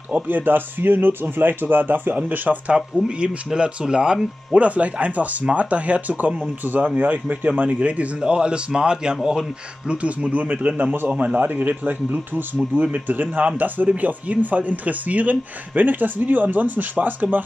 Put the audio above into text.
Ob ihr das viel nutzt und vielleicht sogar dafür angeschafft habt, um eben schneller zu laden oder vielleicht einfach smart daherzukommen, um zu sagen, ja, ich möchte ja meine Geräte, die sind auch alle smart, die haben auch ein Bluetooth-Modul mit drin, da muss auch mein Ladegerät vielleicht ein Bluetooth-Modul mit drin haben. Das würde mich auf jeden Fall interessieren. Wenn euch das Video ansonsten Spaß gemacht